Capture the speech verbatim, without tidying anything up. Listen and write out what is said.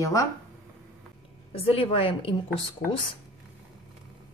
Заливаем им кускус.